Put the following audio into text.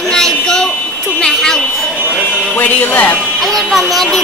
I go to my house. Where do you live? I live on